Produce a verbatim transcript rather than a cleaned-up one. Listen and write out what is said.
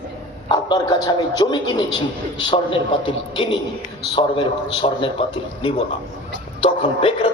আপনার কাছে আমি জমি কিনেছি, স্বর্ণের পাতিল কিনিনি, স্বর্ণের স্বর্ণের পাতিল নিব না। তখন বিক্রেতা।